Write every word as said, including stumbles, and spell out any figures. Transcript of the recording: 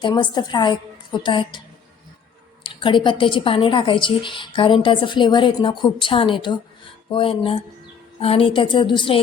त्या मस्त फ्राय होत आहेत. कढीपत्त्याची पाने टाकायची, कारण त्याचा फ्लेवर येत ना खूप छान येतो पोह्यांना. आणि त्याचं दुसरं.